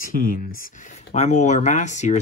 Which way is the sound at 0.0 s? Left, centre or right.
Left.